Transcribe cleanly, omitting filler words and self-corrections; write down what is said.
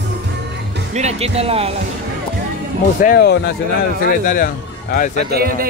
Mira, aquí está la Museo Nacional Secretaria. Ah, es cierto.